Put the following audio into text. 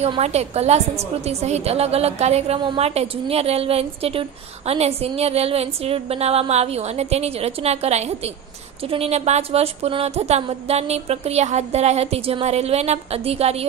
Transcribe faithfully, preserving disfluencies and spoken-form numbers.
માટે કલા સંસ્કૃતિ સહિત અલગ અલગ કાર્યક્રમો માટે junior railway institute અને senior railway institute બનાવવામાં આવ્યું અને તેની રચના કરાઈ હતી. ચૂંટણીને પાંચ વર્ષ પૂર્ણ થતાં મતદાનની પ્રક્રિયા હાથ ધરાઈ હતી, જેમાં રેલવેના અધિકારીઓ.